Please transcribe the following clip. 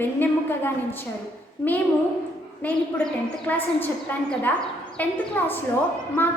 వెన్నెముకగా నిలిచారు. నేను ఇప్పుడు 10th class అని చెప్పాను కదా, 10th క్లాస్లో మా